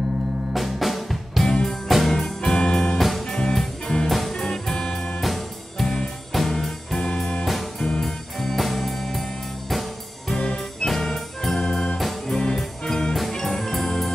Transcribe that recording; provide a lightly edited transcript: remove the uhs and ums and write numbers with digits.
(no speech)